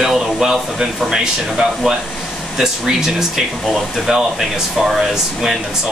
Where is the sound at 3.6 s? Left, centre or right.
Centre.